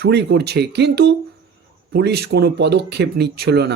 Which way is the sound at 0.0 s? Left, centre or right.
Right.